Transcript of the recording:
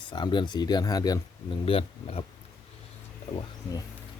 3 เดือน 4 เดือน 5 เดือน 1 เดือนนะครับ แต่ว่านี่